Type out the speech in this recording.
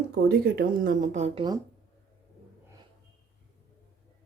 கொதிக்கட்டும், நம்ம பார்க்கலாம்.